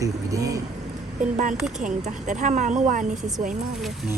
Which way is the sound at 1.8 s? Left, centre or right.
Right.